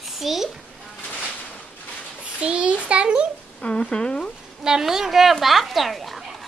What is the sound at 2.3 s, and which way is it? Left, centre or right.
Speech, right.